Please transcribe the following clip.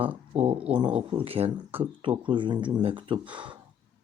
O onu okurken 49. Mektup.